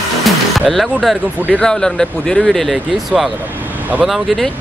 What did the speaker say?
എല്ലാ കൂട്ടുകാർക്കും ഫുഡി ട്രാവലറിന്റെ പുതിയൊരു വീഡിയോയിലേക്ക് സ്വാഗതം. അപ്പോൾ നമുക്കിനി